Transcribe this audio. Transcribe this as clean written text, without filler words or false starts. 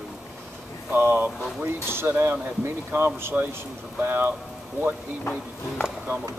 But we sat down and had many conversations about what he needed to do to become a